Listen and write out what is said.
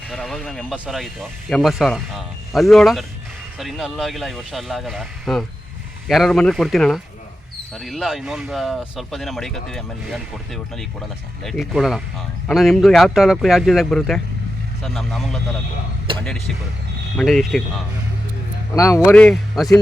Sir, ಅವಾಗ ನಮ್ಗೆ 80,000 ಆಗಿತ್ತು. 80,000. ಹಾಂ. ಅಲ್ಲಿ ನೋಡ. ಸರ್, ಇನ್ನೂ ಅಲ್ಲಾಗಿಲ್ಲ, ಈ ವರ್ಷ ಅಲ್ಲಾಗಲ್ಲ. ಹಾಂ, ಯಾರು ಬಂದರೆ ಕೊಡ್ತೀನಣ್ಣ? ಸರ್, ಇಲ್ಲ, ಇನ್ನೊಂದು ಸ್ವಲ್ಪ ದಿನ ಮಡಿಕತ್ತೀವಿ, ಆಮೇಲೆ ನಿಧಾನ ಕೊಡ್ತೀವಿ. ಒಟ್ಟಿನಲ್ಲಿ ಈಗ ಕೊಡಲ್ಲ ಸರ್, ಲೈಟ್. ಈಗ ಕೊಡಲ್ಲ. ಹಾಂ. ಅಣ್ಣ, ನಿಮ್ಮದು ಯಾವ ತಾಲೂಕು, ಯಾವ ಜಿಲ್ಲೆಗೆ ಬರುತ್ತೆ? ಸರ್, ನಮ್ಮ ನಾಗಮಂಗಲ ತಾಲೂಕು, ಮಂಡ್ಯ ಡಿಸ್ಟಿಕ್ ಬರುತ್ತೆ. ಮಂಡ್ಯ ಡಿಸ್ಟಿಕ್. ಹಾಂ. ಅಣ್ಣ, ಓರಿ ಹಸಿನ.